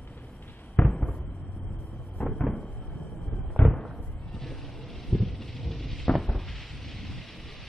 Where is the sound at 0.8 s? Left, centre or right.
Left.